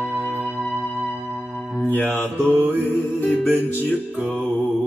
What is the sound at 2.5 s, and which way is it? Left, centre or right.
Music, right.